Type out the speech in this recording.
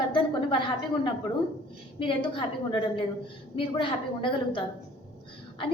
వద్దనుకుని వారు హ్యాపీగా ఉన్నప్పుడు మీరు ఎందుకు హ్యాపీగా ఉండడం లేదు, మీరు కూడా హ్యాపీగా ఉండగలుగుతారు అని.